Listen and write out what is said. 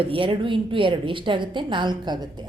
2 into 2 ಎಷ್ಟಾಗುತ್ತೆ? 4 ಆಗುತ್ತೆ.